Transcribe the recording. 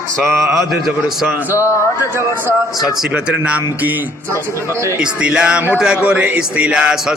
সদ জবর স। সদ জবর স। সৎ সিফাতের নাম কি? ইস্তিলা। মোটা করে ইস্তিলা। সৎ।